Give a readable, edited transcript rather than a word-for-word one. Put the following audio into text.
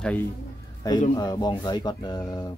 ហើយបងស្រីគាត់។